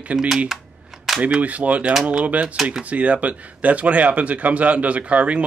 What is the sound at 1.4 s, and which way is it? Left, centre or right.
Speech, right.